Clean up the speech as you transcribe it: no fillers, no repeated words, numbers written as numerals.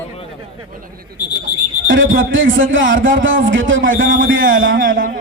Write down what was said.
अरे, प्रत्येक संघ अर्धा अर्धा तास घेतोय मैदानामध्ये यायला.